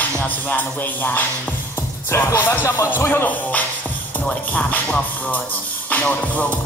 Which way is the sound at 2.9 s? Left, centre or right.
Left.